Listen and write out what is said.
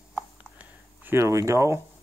Here we go.